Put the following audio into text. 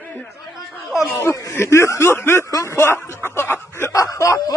Jeroen.